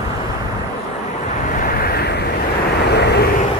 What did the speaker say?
(no speech)